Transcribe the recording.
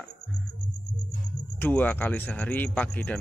2 kali sehari, pagi dan